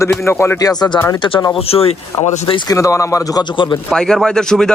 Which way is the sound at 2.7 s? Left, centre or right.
Left.